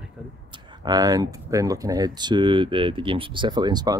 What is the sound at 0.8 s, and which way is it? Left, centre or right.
Speech, centre.